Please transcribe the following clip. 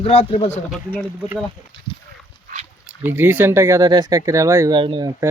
777. ಈಗ ರೀಸೆಂಟಾಗಿ ಯಾವ್ದೋ ರೇಸ್ಗೆ ಹಾಕಿರಲ್ವ ಇವೆರಡು?